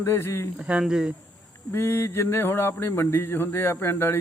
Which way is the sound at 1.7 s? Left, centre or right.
Left.